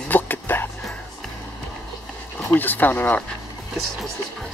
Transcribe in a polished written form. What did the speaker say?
Look at that. Look, we just found an art. This was this.